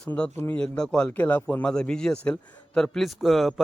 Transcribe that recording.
समजा तुम्ही एकदा कॉल केला, फोन माझा बिझी असेल तर प्लीज.